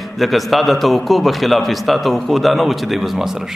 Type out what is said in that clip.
ځکه ستا د توقع به خلاف، ستا توقع دا نه و چې دی به زما سره.